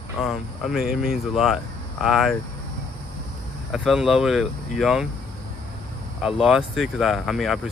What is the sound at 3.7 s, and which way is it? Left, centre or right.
Speech, centre.